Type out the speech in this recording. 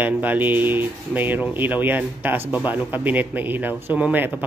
Yan, bali mayroong ilaw yan. Taas baba ng cabinet may ilaw. So mamaya.